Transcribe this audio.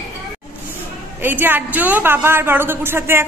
এই যে আর্য বাবা আর বড় কাকুর সাথে।